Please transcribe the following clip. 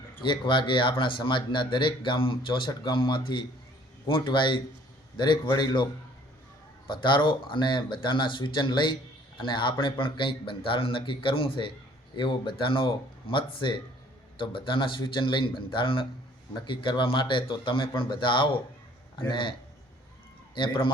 1 વાગે આપણા સમાજના દરેક ગામ, 64 ગામમાંથી કૂંટવાઈ દરેક વડીલો પધારો અને બધાના સૂચન લઈ અને આપણે પણ કંઈક બંધારણ નક્કી કરવું છે એવો બધાનો મત છે. તો બધાના સૂચન લઈને બંધારણ નક્કી કરવા માટે તો તમે પણ બધા આવો અને એ પ્રમાણે.